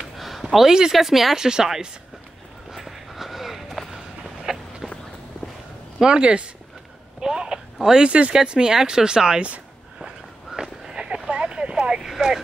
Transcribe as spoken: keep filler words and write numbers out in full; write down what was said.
At least this gets me exercise. Marcus. Yeah? At least this gets me exercise. Exercise, but.